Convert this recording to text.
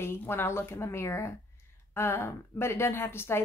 when I look in the mirror. But it doesn't have to stay